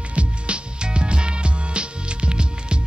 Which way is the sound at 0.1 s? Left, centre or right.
Right.